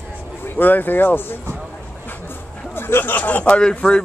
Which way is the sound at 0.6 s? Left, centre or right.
Left.